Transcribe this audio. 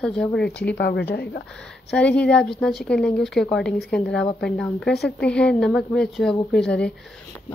जो है वो red chilli powder जाएगा। सारी चीज़ें आप जितना चिकन लेंगे उसके अकॉर्डिंग इसके अंदर आप up and down कर सकते हैं। नमक मिर्च जो है वो फिर ज़रे।